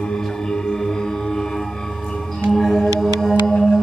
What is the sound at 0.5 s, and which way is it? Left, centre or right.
Music, centre.